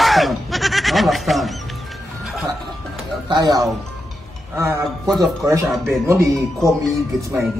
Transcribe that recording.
I understand. Tire o. Point of correction, abeg. No dey call me gate man again.